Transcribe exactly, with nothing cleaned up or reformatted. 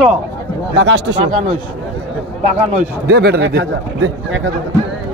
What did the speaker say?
টাকা আটশো। পাকা নয়শো, পাকা নয়শো। দে বেটা দে দে। এক হাজার।